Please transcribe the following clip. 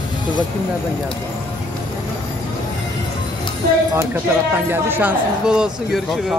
Dur bakayım nereden geldi. Arka taraftan geldi. Şansınız bol olsun. Görüşürüz.